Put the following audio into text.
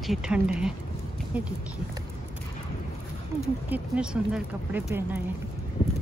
ठंड है। ये देखिए कितने सुंदर कपड़े पहनाए हैं।